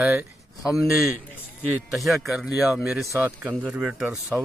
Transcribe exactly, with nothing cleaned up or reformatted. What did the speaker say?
है। हमने ये तैयार कर लिया, मेरे साथ कंजर्वेटर।